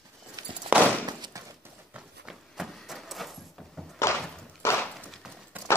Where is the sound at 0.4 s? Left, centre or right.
Right.